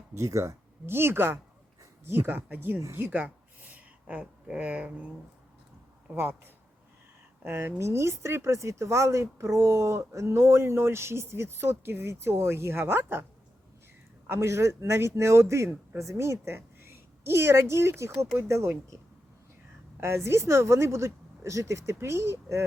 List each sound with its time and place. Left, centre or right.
0.1 s speech: right
3.0 s a sound: right
6.1 s speech: right
14.3 s a woman's voice: right
20.0 s speech: right